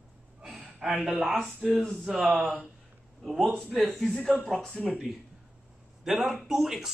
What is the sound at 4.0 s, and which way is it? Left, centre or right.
Speech, centre.